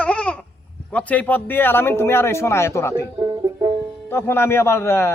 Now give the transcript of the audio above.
করছে এই পথ দিয়ে আলামিন তুমি আর এসো না এত রাতে। তখন আমি আবার